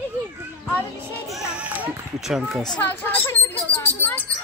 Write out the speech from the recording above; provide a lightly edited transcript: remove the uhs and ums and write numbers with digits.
Abi bir şey diyeceğim. Uçan kas. Tavşanı kaçırıyorlardı.